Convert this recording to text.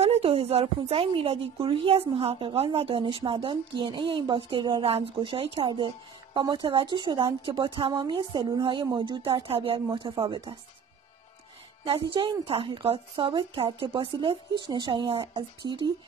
سال 2015 میلادی گروهی از محققان و دانشمندان DNA این باکتری را رمزگشایی کرده و متوجه شدند که با تمامی سلول‌های موجود در طبیعت متفاوت است. نتیجه این تحقیقات ثابت کرد که باسیلف هیچ نشانی از پیری.